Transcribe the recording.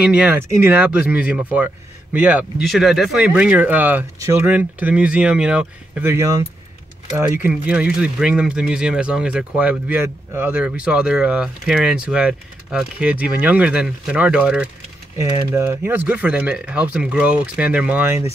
Indiana. It's Indianapolis Museum of Art. But yeah, you should definitely bring your children to the museum, you know, if they're young. You can, you know, usually bring them to the museum as long as they're quiet. We saw other parents who had kids even younger than our daughter, and you know, it's good for them. It helps them grow, expand their mind. They